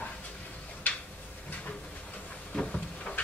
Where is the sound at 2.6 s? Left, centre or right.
Left.